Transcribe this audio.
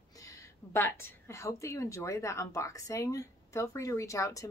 But I hope that you enjoyed that unboxing. Feel free to reach out to